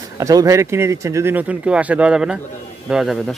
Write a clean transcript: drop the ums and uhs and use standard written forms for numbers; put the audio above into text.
আচ্ছা, ওই ভাইরা কিনে দিচ্ছেন, যদি নতুন কেউ আসে দেওয়া যাবে না? দেওয়া যাবে।